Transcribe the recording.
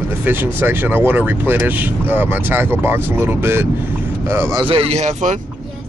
In the fishing section, I want to replenish my tackle box a little bit. Isaiah, you have fun? Yes.